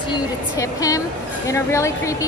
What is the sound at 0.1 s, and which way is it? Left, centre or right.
Speech, centre.